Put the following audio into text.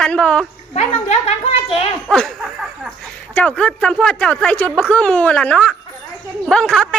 กันบ่ ไปหมองเดียวกันคนละเจ เจ้าคือสัมพอเจ้าใส่ชุดบ่คือหมู่ล่ะเนาะ เบิ่งเขาแต